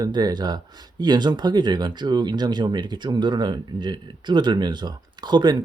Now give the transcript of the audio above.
근데 자, 이 연성 파괴죠. 이건 쭉 인장시험이 이렇게 쭉 늘어나 이제 줄어들면서 curve and.